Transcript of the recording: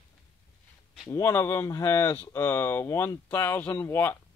One of them has a 1,000 watt